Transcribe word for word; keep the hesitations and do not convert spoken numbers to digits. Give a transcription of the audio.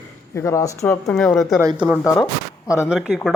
ఇక రాష్ట్ర వ్యాప్తంగా ఎవరైతే రైతులు ఉంటారో వారందరికీ కూడా.